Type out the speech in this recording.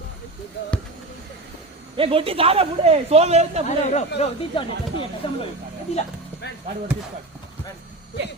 ए गोटी जा ना पुढे, सोम येत ना पुढे. दिला.